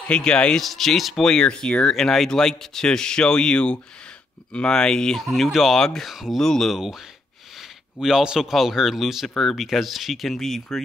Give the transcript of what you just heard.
Hey guys, Jace Boyer here, and I'd like to show you my new dog, Lulu. We also call her Lucifer because she can be pretty